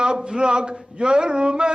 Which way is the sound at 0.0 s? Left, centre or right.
Right.